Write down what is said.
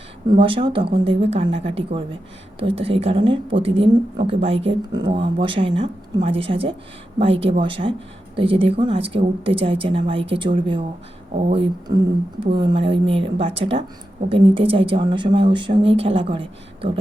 বসাও, তখন দেখবে কান্নাকাটি করবে। তো সেই কারণে প্রতিদিন ওকে বাইকে বসায় না, মাঝে সাঝে বাইকে বসায়। তো এই যে দেখুন, আজকে উঠতে চাইছে না, বাইকে চড়বে ও। ওই মানে ওই মেয়ের বাচ্চাটা ওকে নিতে চাইছে, অন্য সময় ওর সঙ্গেই খেলা করে। তো।